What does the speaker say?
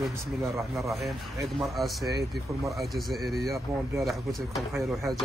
بسم الله الرحمن الرحيم. عيد مرأة سعيد لكل مرأة جزائرية. Bon، البارح قلت لكم خير حاجة.